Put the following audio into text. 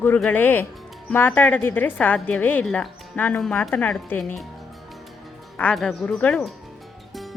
ಗುರುಗಳೇ, ಮಾತಾಡದಿದ್ದರೆ ಸಾಧ್ಯವೇ ಇಲ್ಲ, ನಾನು ಮಾತನಾಡುತ್ತೇನೆ. ಆಗ ಗುರುಗಳು.